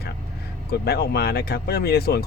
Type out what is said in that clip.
ครับกด back ออกมานะครับ ก็จะมีในส่วน